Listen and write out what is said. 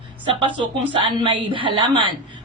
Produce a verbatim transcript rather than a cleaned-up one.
Sa paso kung saan may halaman.